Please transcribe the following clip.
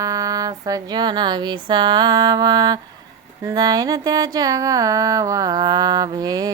सज्जन विसावा, जाईन त्याच्या गावा.